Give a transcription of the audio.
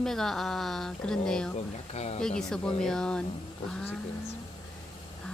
열매가 아, 그렇네요. 조금 약하다는 여기서 보면 볼 수 있을 것 같습니다.